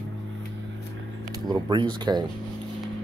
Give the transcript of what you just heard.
A little breeze came.